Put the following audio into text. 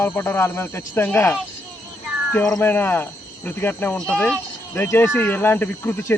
పాల్పడ్డారో వాళ్ళ మీద ఖచ్చితంగా తీవ్రమైన ప్రతిఘటన ఉంటుంది. దయచేసి ఎలాంటి వికృతి.